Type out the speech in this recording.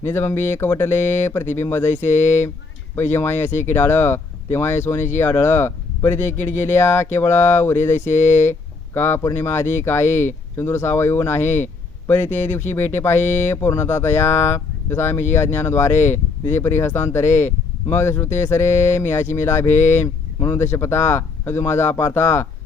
निजबंबी एकवटले प्रतिबिंब जैसे. पै जेव्हा असे किडाळ तेव्हा सोन्याची आढळ, परी ते कीड गेल्या केवळ उरे जैसे. का पौर्णिमा आधी काही चंद्र सावयू नाही, परी ते दिवशी भेटे पाही पूर्णता तया. जसा मी अज्ञानद्वारे दिसे परी हस्तांतरे, मग श्रुते सरे मियाची मी लाभे. म्हणून दशपता तू माझा पार्था.